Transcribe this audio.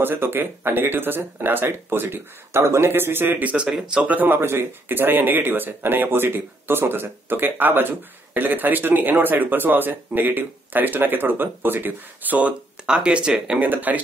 હશે? તો કે આ નેગેટિવ થશે અને આ સાઈડ પોઝિટિવ. તો આપણે બંને કેસ વિશે ડિસ્કસ કરીએ. સૌપ્રથમ આપણે જોઈએ કે જ્યારે અહીંયા નેગેટિવ હશે અને અહીંયા પોઝિટિવ, તો શું થશે? તો કે આ બાજુ, એટલે કે થાઇરિસ્ટરની એનોડ સાઈડ ઉપર શું આવશે? નેગેટિવ. થાઇરિસ્ટરના કેથોડ ઉપર પોઝિટિવ. સો આ કેસ છે એમની અંદર.